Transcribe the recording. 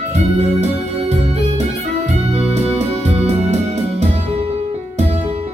(no speech)